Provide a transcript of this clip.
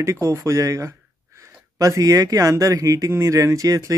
Of हो जाएगा। बस ये है कि अंदर हीटिंग नहीं रहनी चाहिए, इसलिए।